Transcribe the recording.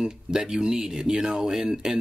that you needed, you know, and